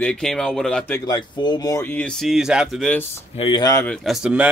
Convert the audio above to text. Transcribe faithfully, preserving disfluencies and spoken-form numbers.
They came out with, I think, like four more E S Cs after this. Here you have it. That's the